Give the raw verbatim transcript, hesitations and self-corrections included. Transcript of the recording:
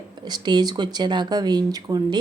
స్టేజ్కి వచ్చేదాకా వేయించుకోండి.